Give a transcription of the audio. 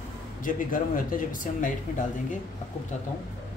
जब ये गर्म हो जाता है, जब इसे हम मैग्नेट में डाल देंगे, आपको बताता हूँ।